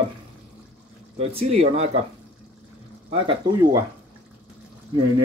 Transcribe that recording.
Toi chili on aika tujua. Niin.